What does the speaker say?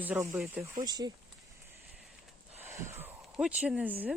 Зробити, хоч і не зима.